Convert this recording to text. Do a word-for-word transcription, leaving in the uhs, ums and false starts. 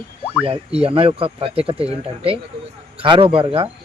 ఈ- ఈ అన్న యొక్క ప్రత్యేకత ఏంటంటే కారోబార్గా.